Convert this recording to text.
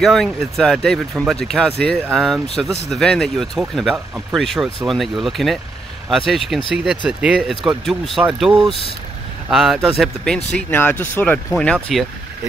Going, it's David from Budget Carz here. So this is the van that you were talking about. I'm pretty sure it's the one that you were looking at. So as you can see, that's it there. It's got dual side doors. It does have the bench seat. Now I just thought I'd point out to you, it